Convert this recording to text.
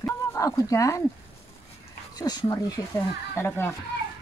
Tama ka ako dyan. Sus, Marisa, ito talaga.